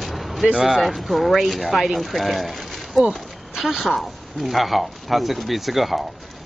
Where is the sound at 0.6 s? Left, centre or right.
Centre.